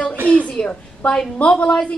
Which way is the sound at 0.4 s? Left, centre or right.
Left.